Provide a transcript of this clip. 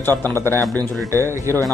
பேச்சுவார்த்தை நடத்துறேன் அப்படின்னு சொல்லிட்டு ஹீரோயினா.